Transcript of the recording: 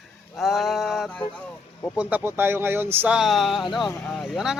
At pupunta po tayo ngayon sa ano, yan ang